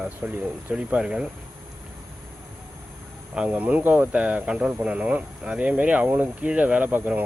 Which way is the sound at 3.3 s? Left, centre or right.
Centre.